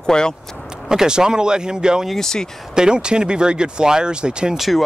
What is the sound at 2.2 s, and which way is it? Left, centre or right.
Speech, centre.